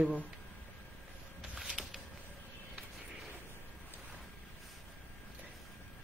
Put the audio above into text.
Его.